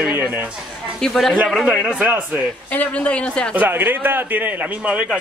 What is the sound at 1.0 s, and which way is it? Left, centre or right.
Speech, centre.